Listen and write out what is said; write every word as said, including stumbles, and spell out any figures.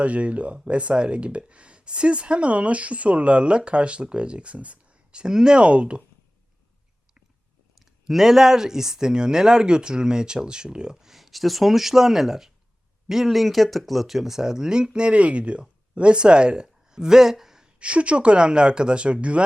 Yayılıyor vesaire gibi. Siz hemen ona şu sorularla karşılık vereceksiniz. İşte ne oldu? Neler isteniyor? Neler götürülmeye çalışılıyor? İşte sonuçlar neler? Bir linke tıklatıyor mesela. Link nereye gidiyor? Vesaire. Ve şu çok önemli arkadaşlar. Güven